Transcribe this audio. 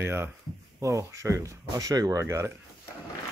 Yeah, well, I'll show you where I got it.